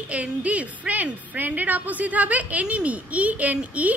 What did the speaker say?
ND, friend. ফ্রেন্ডের opposite হবে enemy, ENEMY।